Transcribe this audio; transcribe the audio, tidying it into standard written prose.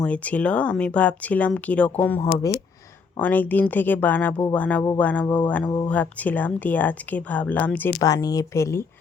হয়েছিল। আমি ভাবছিলাম কীরকম হবে, অনেক দিন থেকে বানাবো বানাবো বানাবো বানাবো ভাবছিলাম, দিয়ে আজকে ভাবলাম যে বানিয়ে ফেলি।